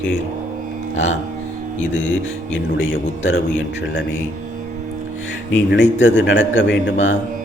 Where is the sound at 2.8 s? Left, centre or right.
Left.